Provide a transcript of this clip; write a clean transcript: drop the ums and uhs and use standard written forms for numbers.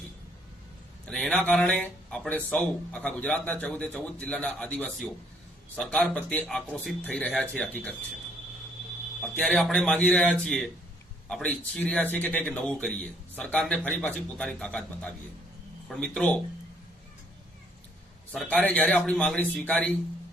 અને એના કારણે આપણે સૌ આખા ગુજરાતના 14એ 14 જિલ્લાના આદિવાસીઓ સરકાર પ્રત્યે આક્રોશિત થઈ રહ્યા છે, હકીકત છે. અત્યારે આપણે માંગી રહ્યા છીએ, આપણે ઈચ્છી રહ્યા છીએ કે કંઈક નવું કરીએ, સરકારને ફરી પાછી પોતાની તાકાત બતાવીએ. પણ મિત્રો, સરકારે જ્યારે આપણી માંગણી સ્વીકારી.